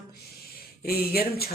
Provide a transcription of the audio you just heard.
Yarım çay.